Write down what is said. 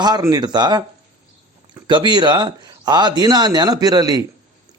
ನೀಡ್ತಾ, ಕಬೀರ, ಆ ದಿನ ನೆನಪಿರಲಿ.